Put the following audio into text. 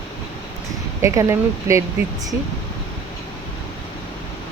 এখানে আমি প্লেট দিচ্ছি।